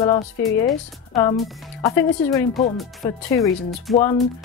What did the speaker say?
The last few years. I think this is really important for two reasons. One,